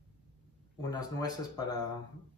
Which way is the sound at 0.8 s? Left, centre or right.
Centre.